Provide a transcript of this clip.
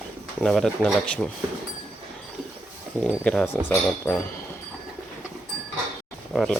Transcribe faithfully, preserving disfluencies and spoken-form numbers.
నవరత్న లక్ష్మి గ్రాసం సమర్పణ. వరల.